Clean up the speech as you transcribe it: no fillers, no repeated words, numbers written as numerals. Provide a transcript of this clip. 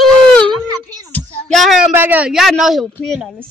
I'm not peeing on myself. Y'all heard him back up. Y'all know he was peeing on himself.